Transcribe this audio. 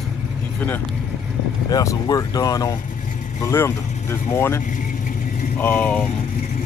He finna have some work done on Belinda this morning.